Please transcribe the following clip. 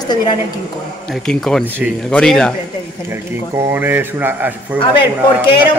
Te dirán el King Kong. El King Kong, sí, el gorila. Siempre te dicen el King Kong es una... Fue A ver, porque era